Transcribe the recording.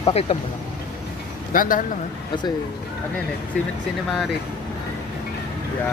Pakita mo lang. Dahan-dahan lang ha. Kasi, ano yan eh, cinematic. Yeah.